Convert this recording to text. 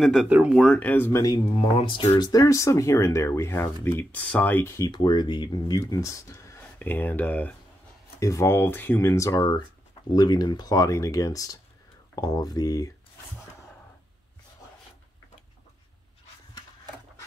That there weren't as many monsters. There's some here and there. We have the Psy Keep, where the mutants and evolved humans are living and plotting against all of the